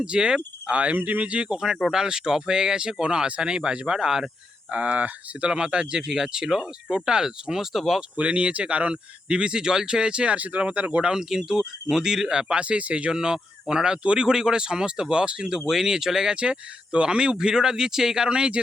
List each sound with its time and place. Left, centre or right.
0.0 s speech: centre
4.7 s speech: right
5.5 s speech: centre
8.1 s speech: right
11.1 s speech: centre